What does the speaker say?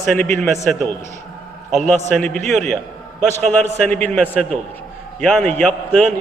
Seni bilmese de olur. Allah seni biliyor ya, başkaları seni bilmese de olur. Yani yaptığın